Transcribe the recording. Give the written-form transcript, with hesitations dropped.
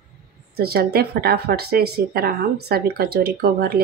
तो चलते फटाफट से इसी तरह हम सभी कचौरी को भर ले।